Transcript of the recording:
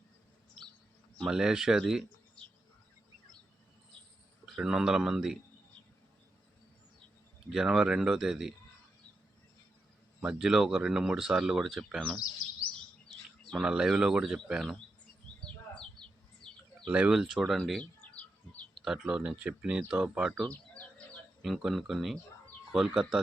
మలేషియాది 200 మంది జనవరి 2వ తేదీ. మధ్యలో ఒక 2-3 సార్లు కూడా చెప్పాను, మన లైవ్లో కూడా చెప్పాను. లైవ్లు చూడండి, దాంట్లో నేను చెప్పినతో పాటు ఇంకొన్ని కొన్ని. కోల్కతా.